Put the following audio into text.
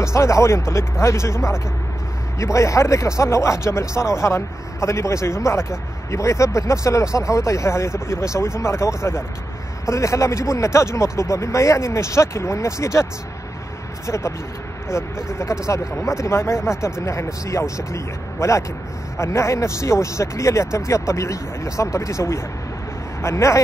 الحصان إذا حاول ينطلق هذا بيسوي في المعركة. يبغى يحرك الحصان لو احجم الحصان أو حرن، هذا اللي يبغى يسويه في المعركة. يبغى يثبت نفسه لو الحصان حاول يطيحه، هذا يبغى يسويه في المعركة وقت ذلك. هذا اللي خلاهم يجيبون النتائج المطلوبة، مما يعني ان الشكل والنفسية جت بشكل طبيعي. هذا ذكرت سابقا، وما أدري ما اهتم في الناحية النفسية أو الشكليه، ولكن الناحية النفسية والشكليه اللي اهتم فيها الطبيعية اللي الحصان طبيعي يسويها. الناحية.